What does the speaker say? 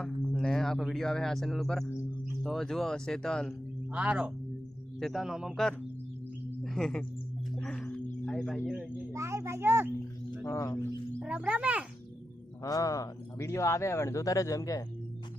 ને આખો વિડીયો આવે આ ચેનલ ઉપર. તો જુઓ ચેતન. આરો. ચેતન, આમ આમ કર. ભાઈ ભાઈઓ. હા. રામ રામ. હા, વિડીયો આવે હવે, જોતા રહેજો એમ કે.